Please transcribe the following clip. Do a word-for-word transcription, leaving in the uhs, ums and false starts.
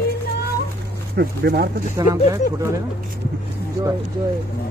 बीमार था, जिसका नाम क्या है छोटे वाले का? Joy Joy.